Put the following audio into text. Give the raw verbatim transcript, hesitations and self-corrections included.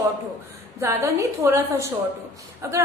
हो, ज्यादा नहीं, थोड़ा सा शॉर्ट हो। अगर।